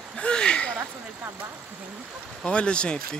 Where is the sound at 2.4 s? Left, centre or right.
Centre.